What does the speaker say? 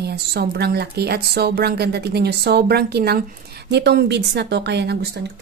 Ayan, sobrang laki at sobrang ganda. Tignan nyo, sobrang kinang nitong beads na to, kaya nagustuhan ko.